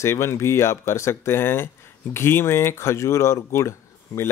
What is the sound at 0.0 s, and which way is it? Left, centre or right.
Speech, left.